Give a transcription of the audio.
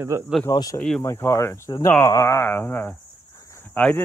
Look, I'll show you my car. And she said, no, I didn't.